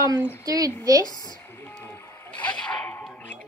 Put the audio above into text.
Do this.